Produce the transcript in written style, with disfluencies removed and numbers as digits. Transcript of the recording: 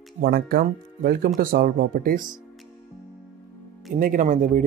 வணக்கம், welcome to சால் properties. இன்றைக்கி நம்ம இந்த வீடியோ.